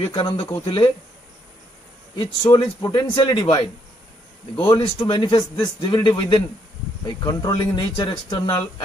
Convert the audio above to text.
Vivekananda କହୁଥିଲେ, "Each soul is potentially divine. The goal is to manifest this divinity within by controlling nature external."